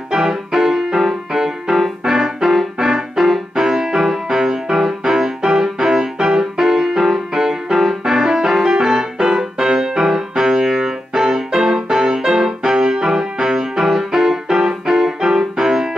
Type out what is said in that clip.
(no speech)